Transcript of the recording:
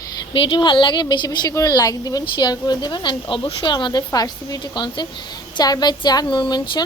ভিডিওটি ভালো লাগলে বেশি বেশি করে লাইক দিবেন, শেয়ার করে দেবেন। অ্যান্ড অবশ্যই আমাদের ফার্সি beauty concept 4/4 নূর ম্যানশন।